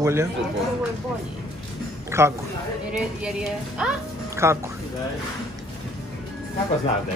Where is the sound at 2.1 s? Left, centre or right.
Centre.